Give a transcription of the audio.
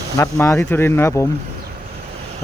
นัดมาที่สุรินทร์นะครับผม